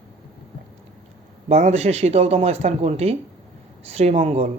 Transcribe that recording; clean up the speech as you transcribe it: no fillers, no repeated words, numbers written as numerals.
বাংলাদেশের শীতলতম স্থান কোনটি? শ্রীমঙ্গল।